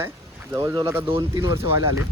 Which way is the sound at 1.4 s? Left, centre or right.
Left.